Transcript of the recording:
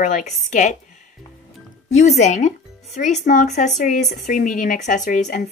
Like skit, using 3 small accessories, 3 medium accessories, and